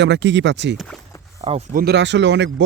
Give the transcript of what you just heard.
আমরা কি কি পাচ্ছি। বন্ধুরা, আসলে অনেক।